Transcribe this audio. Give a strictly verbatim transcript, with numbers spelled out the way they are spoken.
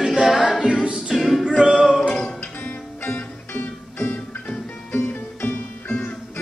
That used to grow.